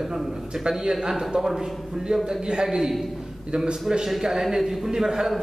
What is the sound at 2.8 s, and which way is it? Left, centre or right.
Speech, centre.